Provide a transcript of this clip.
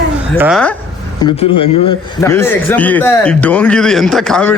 ಹಾ, ಗೊತ್ತಿಲ್ಲ ನಂಗೆ. ಈ ಡೋಂಗಿದು ಎಂತ ಕಾಮಿಡಿ.